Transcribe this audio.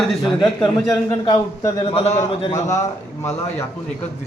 दिसून येतात. कर्मचाऱ्यांकडून काय उत्तर देण्यात आलं कर्मचारी? मला यातून एकच.